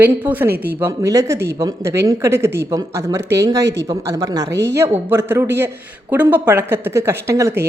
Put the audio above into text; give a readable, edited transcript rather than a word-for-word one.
வெண்பூசணி தீபம், மிளகு தீபம், இந்த வெண்கடுகு தீபம், அது மாதிரி தேங்காய் தீபம், அது மாதிரி நிறைய ஒவ்வொருத்தருடைய குடும்ப பழக்கத்துக்கு கஷ்டங்களுக்கு